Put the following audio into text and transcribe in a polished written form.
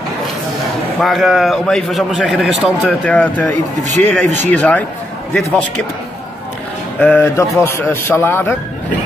Maar om even, zal ik maar zeggen, de restanten te identificeren, even CSI. Dit was kip. Dat was salade.